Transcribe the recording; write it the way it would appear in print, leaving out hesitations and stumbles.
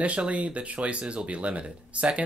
Initially, the choices will be limited. Second,